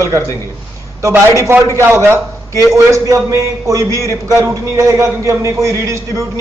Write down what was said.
कर देंगे। तो बाय डिफॉल्ट क्या होगा कि OSPF में कोई भी रिप का रूट नहीं रहेगा, क्योंकि हमने कोई रीडिस्ट्रीब्यूट नहीं।